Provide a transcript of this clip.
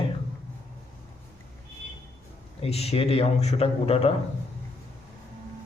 এই শেড, এই অংশটা গোটাটা।